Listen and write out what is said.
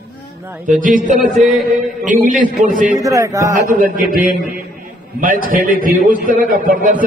तो जिस तरह से इंग्लिशपुर से बहादुरगंज की टीम मैच खेली थी, उस तरह का प्रदर्शन।